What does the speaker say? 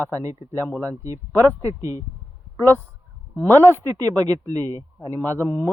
आणि तिथल्या मुलांची परिस्थिती प्लस मनस्थिती बघितली आणि माझं.